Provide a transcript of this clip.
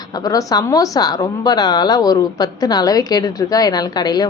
அப்புறம் சமோசா ரொம்ப நாளாக ஒரு 10 நாளாகவே கேட்டுட்ருக்கா. என்னால் கடையிலே.